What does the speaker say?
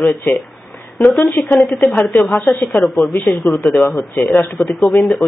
রয়েছে। নতুন শিক্ষানীতিতে ভারতীয় ভাষা শিক্ষার উপর বিশেষ গুরুত্ব দেওয়া হচ্ছে। রাষ্ট্রপতি কোবিন্দ ও